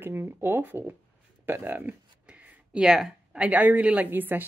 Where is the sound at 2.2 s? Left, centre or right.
Right.